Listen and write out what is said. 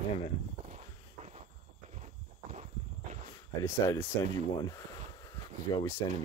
Yeah, man. I decided to send you one because you're always sending me.